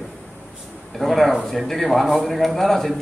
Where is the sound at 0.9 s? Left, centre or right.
Centre.